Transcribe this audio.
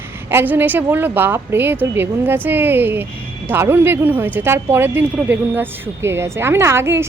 একজন এসে বললো, বাপ রে, তোর বেগুন গাছে দারুণ বেগুন হয়েছে। তার পরের দিন পুরো বেগুন গাছ শুকিয়ে গেছে। আমি না আগে।